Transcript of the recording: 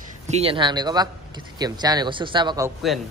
Khi nhận hàng thì các bác kiểm tra này có xước sát, bác có quyền.